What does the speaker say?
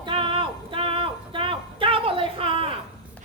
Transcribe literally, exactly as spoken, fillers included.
เก้า เก้า เก้า เก้าหมดเลยค่ะ